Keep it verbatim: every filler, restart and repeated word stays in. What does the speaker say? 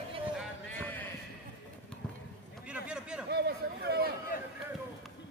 Piero, Piero, Piero.